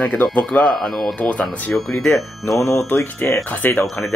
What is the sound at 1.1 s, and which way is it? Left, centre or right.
Speech, left.